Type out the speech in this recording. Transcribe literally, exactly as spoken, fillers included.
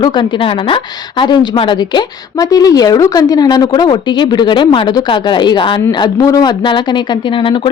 ಕಂತಿನ ಹಣನ ಅರೇಂಜ್ ಮಾಡೋದಕ್ಕೆ. ಮತ್ತೆ ಇಲ್ಲಿ ಎರಡು ಕಂತಿನ ಹಣನೂ ಕೂಡ ಒಟ್ಟಿಗೆ ಬಿಡುಗಡೆ ಮಾಡೋದಕ್ಕಾಗಲ್ಲ. ಈಗ ಹದಿಮೂರು ಹದಿನಾಲ್ಕನೇ ಕಂತಿನ ಹಣನೂ ಕೂಡ.